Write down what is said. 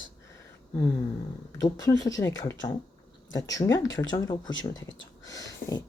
높은 수준의 결정, 그러니까 중요한 결정이라고 보시면 되겠죠. 예.